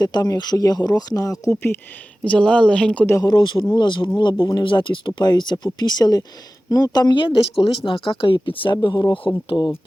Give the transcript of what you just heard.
Там, якщо є горох на купі, взяла легенько, де горох згорнула, згорнула, бо вони взад відступаються, попісяли. Ну, там є десь колись накакає під себе горохом, то.